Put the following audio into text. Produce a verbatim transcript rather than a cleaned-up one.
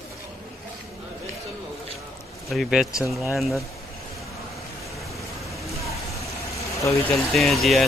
अभी बैच चल रहा है अंदर, तो अभी चलते हैं जी।